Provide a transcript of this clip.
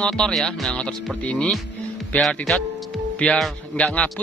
Ngotor ya. Nah, ngotor seperti ini biar nggak ngabut.